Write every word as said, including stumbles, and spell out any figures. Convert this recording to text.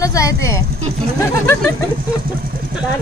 आहे ते.